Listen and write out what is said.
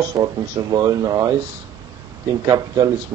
Ausrotten zu wollen, heißt, den Kapitalismus.